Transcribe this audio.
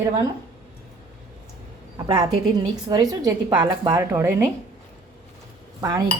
ઉમેરવાનું. આપણે હાથેથી જ મિક્સ કરીશું, જેથી પાલક બહાર ઢળે નહીં. પાણી.